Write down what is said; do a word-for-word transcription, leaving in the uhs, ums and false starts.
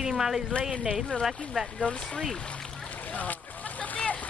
Molly's laying there. He look like he's about to go to sleep. Oh.